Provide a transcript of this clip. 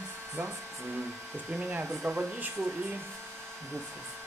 Да? То есть применяю только водичку и губку.